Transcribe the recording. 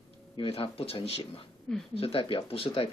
因为它不成形嘛，是代表不是代表。